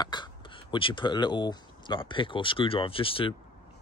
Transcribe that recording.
Which you put a little like a pick or screwdriver just to